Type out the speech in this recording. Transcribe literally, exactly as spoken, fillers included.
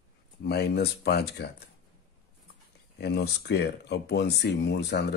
Minus પાંચ ઘાત એનો square upon C મૂળ સાંદ્રતા.